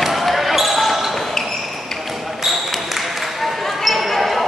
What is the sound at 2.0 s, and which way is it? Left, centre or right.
Basketball bounce, centre.